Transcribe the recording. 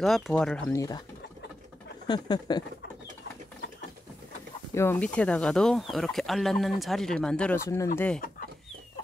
부화를 합니다. 요 밑에다가도 이렇게 알 낳는 자리를 만들어 줬는데.